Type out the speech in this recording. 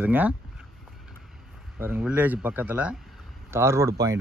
பாருங்க, வில்லேஜ் பக்கத்தில் தார் ரோடு பாயிண்ட்.